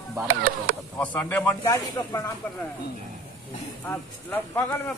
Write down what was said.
और Sunday Monday पिताजी को प्रणाम कर रहे हैं। आप बगल में।